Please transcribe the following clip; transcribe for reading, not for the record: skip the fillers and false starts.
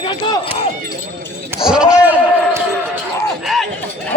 సమయం.